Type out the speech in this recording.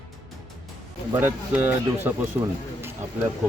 बऱ्याच दिवसापासून आपल्या.